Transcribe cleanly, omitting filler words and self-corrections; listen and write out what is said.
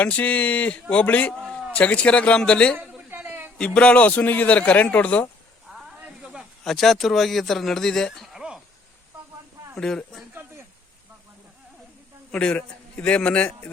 ಕಣಸಿ ಹೋಬಳಿ ಚಗಚಕೆರೆ ಗ್ರಾಮದಲ್ಲಿ ಇಬ್ಬರಾಳು ಹಸುನಿಗಿದ್ದಾರೆ ಕರೆಂಟ್ ಹೊಡೆದು. ಅಚಾತುರವಾಗಿ ಈ ಥರ ನಡೆದಿದೆ. ನೋಡಿವ್ರೆ, ನೋಡಿವ್ರೆ, ಇದೇ ಮನೆ.